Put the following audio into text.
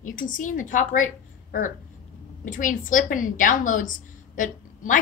You can see in the top right, or between Flipp and downloads, that my